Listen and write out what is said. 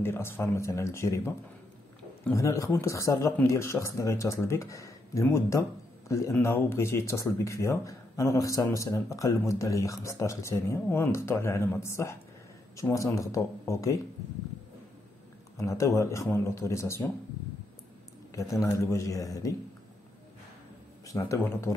ندير اصفار مثلا للتجربه. وهنا الاخوان كتختار الرقم ديال الشخص اللي غيتصل بك، المدة لأنه بغيتي يتصل بك فيها. أنا غنختار مثلا أقل مده اللي هي 15 ثانية، وغنضغطوا على علامة الصح، ثم تنضغطوا OK. غنعطيوها الاخوان l'autorisation، كيعطينا هاد الواجهة هذه باش نعطيوها.